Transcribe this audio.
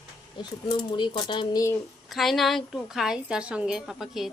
এই শুকনো মুড়ি কটা এমনি খাই না, একটু খাই তার সঙ্গে পাপা খেয়ে।